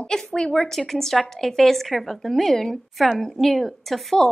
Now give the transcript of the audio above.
If we were to construct a phase curve of the moon from new to full,